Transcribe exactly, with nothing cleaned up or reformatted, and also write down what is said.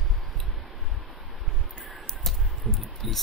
Please.